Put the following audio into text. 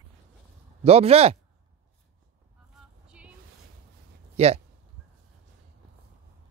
Dobrze? Yeah.